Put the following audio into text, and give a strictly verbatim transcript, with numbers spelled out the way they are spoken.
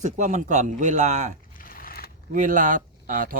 สึกว่ามันกร่อนเวลา เวลาอ่าถ